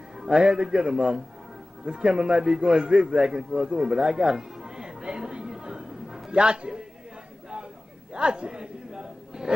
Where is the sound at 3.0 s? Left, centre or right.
Centre.